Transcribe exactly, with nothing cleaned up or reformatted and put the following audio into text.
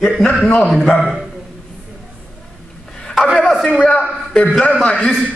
Yeah, not, not in the Bible. Have you ever seen where a blind man is?